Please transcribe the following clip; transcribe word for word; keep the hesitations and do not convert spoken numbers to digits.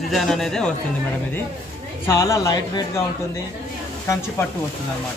Design అనేది వస్తుంది madam. ఇది చాలా లైట్ వెయిట్గా ఉంటుంది, కంచి పట్టు వస్తుంది అనమాట.